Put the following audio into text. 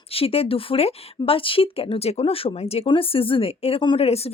শীতের দুপুরে বা শীত কেন, যে কোনো সময়, যে কোনো সিজনে এরকম একটা রেসিপি।